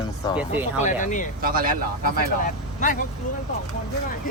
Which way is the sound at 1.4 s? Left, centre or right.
Right.